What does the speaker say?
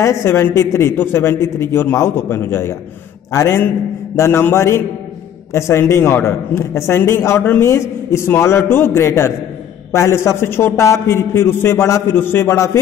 है 73, तो 73 की ओर माउथ ओपन हो जाएगा। Arrange the number in ascending order. Ascending order means smaller to greater. पहले सबसे छोटा, फिर उससे बड़ा, फिर उससे बड़ा, फिर।